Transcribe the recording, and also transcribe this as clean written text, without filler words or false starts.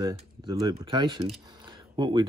The lubrication, what we